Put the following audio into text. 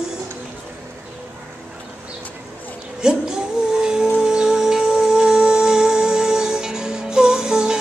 And I.